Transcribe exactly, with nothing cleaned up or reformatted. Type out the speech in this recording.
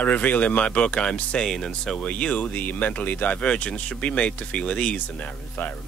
I reveal in my book I'm Sane and So Are You, the mentally divergent should be made to feel at ease in our environment.